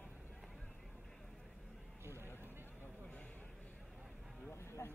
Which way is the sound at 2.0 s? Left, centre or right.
Right.